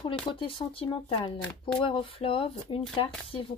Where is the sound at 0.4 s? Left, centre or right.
Left.